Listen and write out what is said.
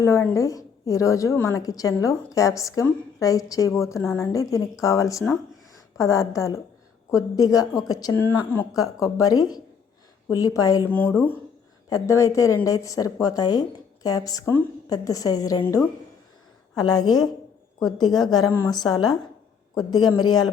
Hello అండి, ఈరోజు మన కిచెన్లో క్యాప్సికమ్ రైస్ చేయబోతున్నానండి. దీనికి కావలసిన పదార్థాలు: కొద్దిగా ఒక చిన్న ముక్క కొబ్బరి, ఉల్లిపాయలు 3, పెద్దవైతే 2 అయితే సరిపోతాయి. క్యాప్సికమ్ పెద్ద సైజు 2, అలాగే కొద్దిగా గరం మసాలా, కొద్దిగా మిరియాల.